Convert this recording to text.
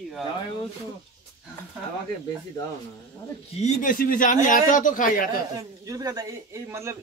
আমাকে বেশি দাও না। আরে কি বেশি বেশি, আমি এত এত খাই, এত এত। জুলফিকার দা, এই মতলব।